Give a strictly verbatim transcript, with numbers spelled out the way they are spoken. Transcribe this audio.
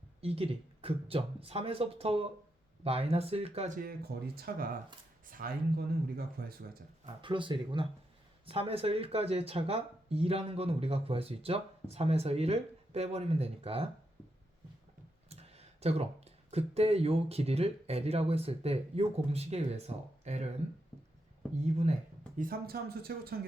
이 길이 극점 삼에서부터 마이너스 일까지의 거리 차가 사인 거는 우리가 구할 수가 있잖아. 아, 플러스 일이구나. 삼에서 일까지의 차가 이라는 거는 우리가 구할 수 있죠. 삼에서 일을 빼버리면 되니까. 자, 그럼 그때 요 길이를 L이라고 했을 때 요 공식에 의해서 L은 이분의 이 삼차함수 최고차항.